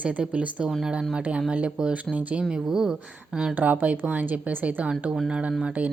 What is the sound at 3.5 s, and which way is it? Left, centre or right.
A woman's voice, right.